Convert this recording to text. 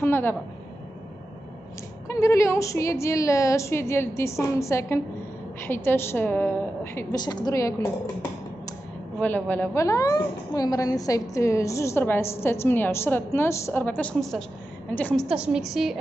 دابا كنديروا ليهم شوية ديال ال dessin مساكن، حيتاش باش يقدروا ياكلوا. Voilà voilà voilà. المهم راني صايبت 2 4 6 8 10 12 14 15، عندي 15 ميكسي.